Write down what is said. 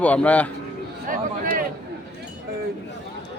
আমরা।